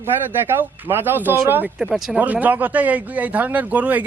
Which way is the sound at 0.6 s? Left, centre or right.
Right.